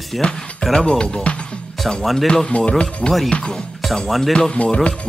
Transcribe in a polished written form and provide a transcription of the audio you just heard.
Carabobo, San Juan de los Morros, Guarico, San Juan de los Morros.